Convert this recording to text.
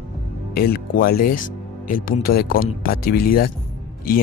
el cual es el punto de compatibilidad, y